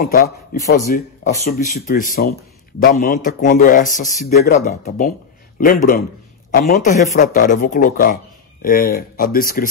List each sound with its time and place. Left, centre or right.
0.0 s speech: left